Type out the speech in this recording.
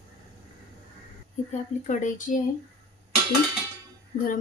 इथे आपली कढई जी आहे ती गरम.